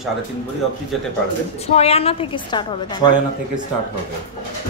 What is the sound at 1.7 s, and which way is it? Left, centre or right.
A woman's voice, left.